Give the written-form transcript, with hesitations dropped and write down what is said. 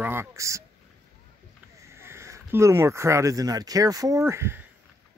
Rocks. A little more crowded than I'd care for.